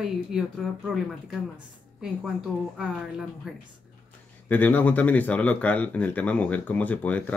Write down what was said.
Y otras problemáticas más en cuanto a las mujeres. Desde una junta administradora local, en el tema mujer, ¿cómo se puede trabajar?